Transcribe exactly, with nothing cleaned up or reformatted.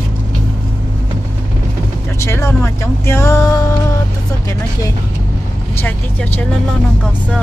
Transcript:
Cho chế lo mà chống tiêu tôi cho cái nó chơi chạy tí cho chế lo lo nó có sợ.